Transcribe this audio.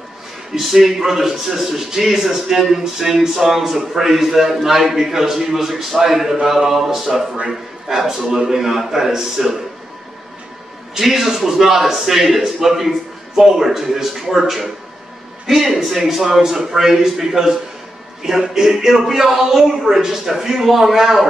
You see, brothers and sisters, Jesus didn't sing songs of praise that night because he was excited about all the suffering. Absolutely not. That is silly. Jesus was not a sadist looking forward to his torture. He didn't sing songs of praise because, you know, it'll be all over in just a few long hours.